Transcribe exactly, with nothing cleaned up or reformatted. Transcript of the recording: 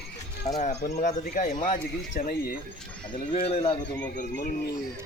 हा ना, पण मग आता ती काय आहे, माझी ती इच्छा नाही आहे आणि त्याला वेळ लय लागतो मग, म्हणून मी.